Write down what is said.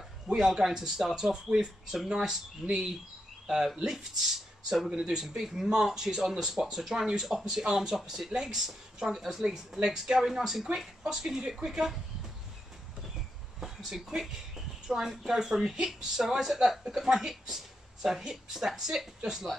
We are going to start off with some nice knee lifts. So we're going to do some big marches on the spot. So try and use opposite arms, opposite legs. Try and get those legs going nice and quick. Oscar, can you do it quicker? Nice and quick. Try and go from hips. So Isaac, look at my hips. So hips, that's it. Just like